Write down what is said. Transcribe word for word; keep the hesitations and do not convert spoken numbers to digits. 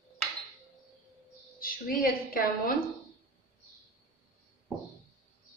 شوية الكمون.